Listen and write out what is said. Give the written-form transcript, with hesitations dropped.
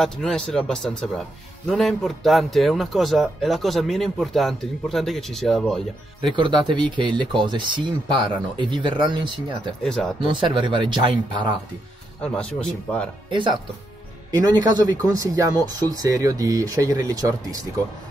Di non essere abbastanza bravi. Non è importante, è la cosa meno importante, l'importante è che ci sia la voglia. Ricordatevi che le cose si imparano e vi verranno insegnate. Esatto. Non serve arrivare già imparati. Al massimo si impara. Esatto. In ogni caso vi consigliamo sul serio di scegliere il liceo artistico.